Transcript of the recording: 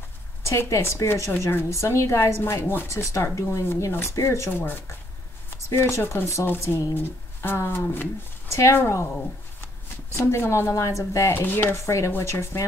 Take that spiritual journey. Some of you guys might want to start doing, you know, spiritual work, spiritual consulting, tarot, something along the lines of that. And you're afraid of what your family